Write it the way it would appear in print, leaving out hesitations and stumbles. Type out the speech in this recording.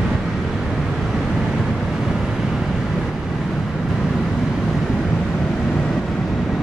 (no speech)